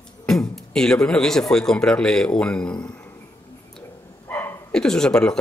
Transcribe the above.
Y lo primero que hice fue comprarle un... Esto se usa para los